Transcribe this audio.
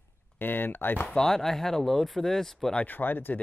And I thought I had a load for this, but I tried it today.